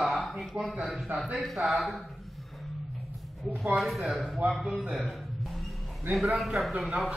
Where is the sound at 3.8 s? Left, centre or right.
Centre.